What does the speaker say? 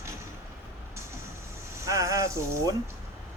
550